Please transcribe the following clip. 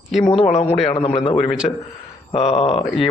ഈ മൂന്ന് വളവും കൂടിയാണ് നമ്മളിന്ന് ഒരുമിച്ച് ഈ